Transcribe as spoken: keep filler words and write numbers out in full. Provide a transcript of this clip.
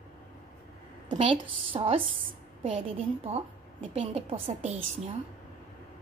Tomato sauce, pwede din po. Depende po sa taste nyo.